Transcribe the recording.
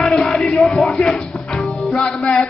Dynamite in your pocket. Strike a match.